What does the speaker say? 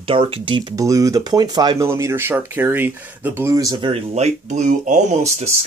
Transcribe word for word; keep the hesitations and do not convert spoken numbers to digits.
Dark, deep blue. The point five millimeter sharp carry, the blue is a very light blue, almost a